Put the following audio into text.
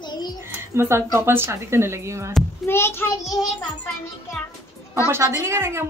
मैं सब पापा से शादी करने लगी हूँ मैं। मेरे ख्याल ये है पापा ने क्या, पापा शादी नहीं करेंगे?